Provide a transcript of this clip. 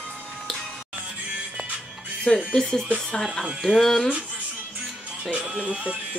So this is the side I've done. So let me focus.